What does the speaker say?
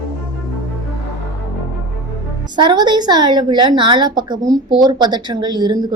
சர்வதேச அளவில் நாலா பக்கமும் போர் பதற்றங்கள் இருந்து